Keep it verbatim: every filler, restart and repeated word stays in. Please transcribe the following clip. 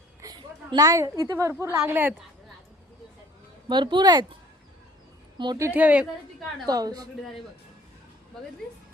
नाही, इथे भरपूर लागले आहेत, भरपूर आहेत. मोठी ठेव एक कौश. बघितलीस?